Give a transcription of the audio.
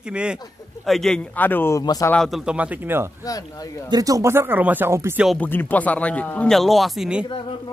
Ini. Ay, geng, aduh, masalah betul otomatik ini, oh. Kan, oh iya. Jadi cukup besar kan rumah saya, kopi siapa begini besar lagi. Punya luas ini.